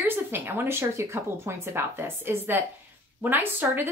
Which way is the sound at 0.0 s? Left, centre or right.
Right.